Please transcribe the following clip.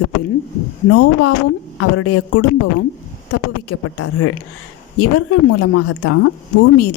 பின் நோவாவும் அவருடைய குடும்பமும் தப்புவிக்கப்பட்டார்கள். இவர்கள் மூலமாகத்தான் பூமியில்.